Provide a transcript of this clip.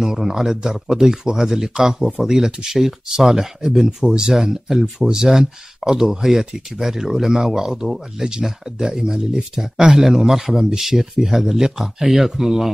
نور على الدرب. وضيف هذا اللقاء هو فضيلة الشيخ صالح ابن فوزان الفوزان، عضو هيئة كبار العلماء وعضو اللجنة الدائمة للإفتاء. أهلا ومرحبا بالشيخ في هذا اللقاء. حياكم الله.